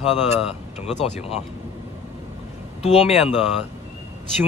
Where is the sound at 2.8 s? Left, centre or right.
Left.